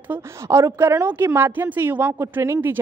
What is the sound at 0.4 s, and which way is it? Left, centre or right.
A woman's voice, right.